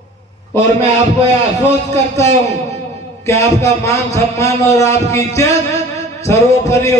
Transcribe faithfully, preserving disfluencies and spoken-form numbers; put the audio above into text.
और मैं आपको यह आश्वस्त करता हूं कि आपका मान सम्मान और आपकी इज्जत सर्वोपरि।